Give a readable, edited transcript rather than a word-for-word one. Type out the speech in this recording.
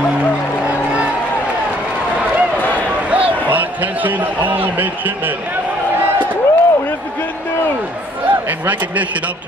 Attention all midshipmen. Woo, here's the good news. In recognition of